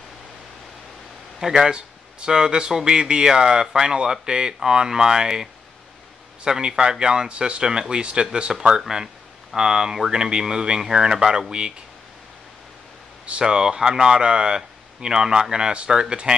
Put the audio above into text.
Hey guys, so this will be the final update on my 75-gallon system, at least at this apartment. We're going to be moving here in about a week. So I'm not, you know, I'm not going to start the tank.